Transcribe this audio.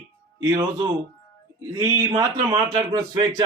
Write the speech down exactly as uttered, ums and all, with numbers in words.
ఈరోజు ఈ మాత్రం మాట్లాడుకున్న స్వేచ్ఛ.